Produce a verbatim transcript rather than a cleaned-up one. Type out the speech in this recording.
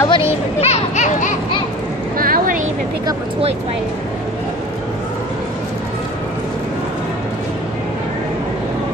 I wouldn't even pick up. No, I wouldn't even pick up a toy spider.